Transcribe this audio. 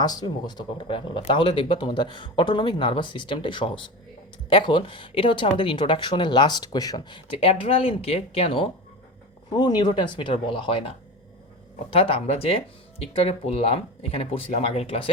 Must be মুখস্থ করে ফেলবা, তাহলে দেখবা তোমাদের অটোনমিক নার্ভাস সিস্টেমটাই সহজ। এখন এটা হচ্ছে আমাদের ইন্ট্রোডাকশনের লাস্ট কোয়েশ্চন, যে অ্যাড্রেনালিনকে কেন ট্রু নিউরোট্রান্সমিটার বলা হয় না? অর্থাৎ আমরা যে একটু আগে পড়লাম, এখানে পড়ছিলাম আগের ক্লাসে।